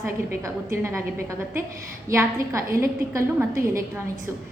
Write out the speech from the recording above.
ಆಗಿರಬೇಕಾ, ಉತ್ತೀರ್ಣರಾಗಿರಬೇಕಾಗತ್ತೆ. ಯಾಂತ್ರಿಕ, ಎಲೆಕ್ಟ್ರಿಕಲ್ಲು ಮತ್ತು ಎಲೆಕ್ಟ್ರಾನಿಕ್ಸು.